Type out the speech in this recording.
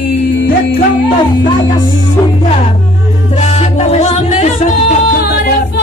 Decantofaia Sugar. Sinta o Espírito Santo tocando agora.